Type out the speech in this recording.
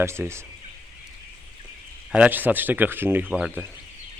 Bilərsiniz. Hələ ki satışda 40 günlük vardır.